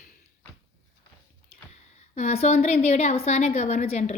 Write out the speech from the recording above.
സ്വതന്ത്ര ഇന്ത്യയുടെ അവസാന ഗവർണർ ജനറൽ.